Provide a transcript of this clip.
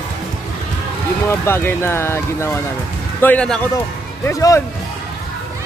Yung mga bagay na ginawa namin. To, ilan ako to? Yes, yun!